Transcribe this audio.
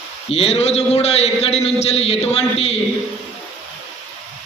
ఏ రోజు కూడా ఎక్కడి నుంచి ఎటువంటి.